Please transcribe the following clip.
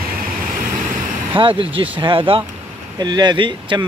هذا الجسر هذا الذي تم.